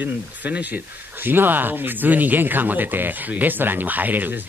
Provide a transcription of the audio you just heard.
今は普通に玄関を出てレストランにも入れる。